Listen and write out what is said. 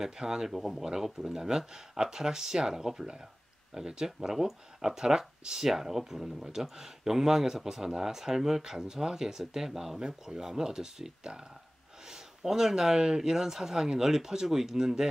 평안을 보고 뭐라고 부르냐면 아타락시아라고 불러요. 알겠죠? 뭐라고? 아타락시아라고 부르는 거죠. 욕망에서 벗어나 삶을 간소하게 했을 때 마음의 고요함을 얻을 수 있다. 오늘날 이런 사상이 널리 퍼지고 있는데.